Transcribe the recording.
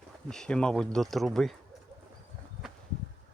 І ще, мабуть, до труби.